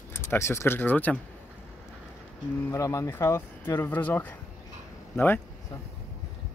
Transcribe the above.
Так, все, скажи, как зовут тебя? Роман Михайлов, первый прыжок. Давай. Всё.